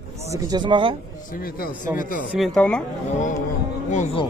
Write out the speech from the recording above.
Sizniki necha so'm, ag'a? Semental, semental. Sementalmi? 10 so'm.